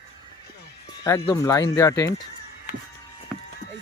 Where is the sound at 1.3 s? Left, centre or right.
Centre.